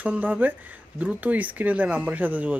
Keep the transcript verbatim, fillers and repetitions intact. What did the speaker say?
পছন্দ হবে দ্রুত স্ক্রিনে দেওয়া নাম্বারের সাথে যোগাযোগ।